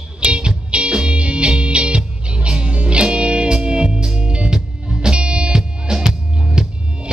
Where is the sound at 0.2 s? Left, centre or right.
Right.